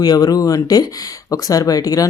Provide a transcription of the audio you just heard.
ఎవరు అంటే ఒకసారి బయటికి రా.